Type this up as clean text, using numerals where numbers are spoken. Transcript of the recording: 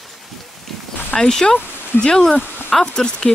А еще делаю авторские.